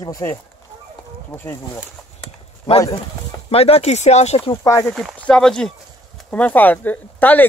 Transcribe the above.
Que vocês usam. Mas daqui, você acha que o parque aqui precisava de... Como é que fala? Tá legal.